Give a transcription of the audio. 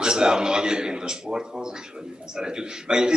Közel állunk egyébként a sporthoz, úgyhogy igen, szeretjük. Meg egy